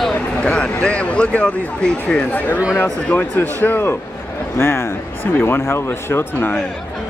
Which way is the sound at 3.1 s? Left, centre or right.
Left.